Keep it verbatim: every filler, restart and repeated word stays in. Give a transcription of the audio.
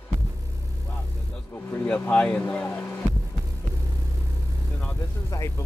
Wow, so it does go pretty up high in the. So now this is, I believe.